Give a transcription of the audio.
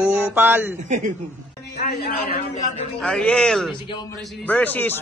Kupal. Ariel versus.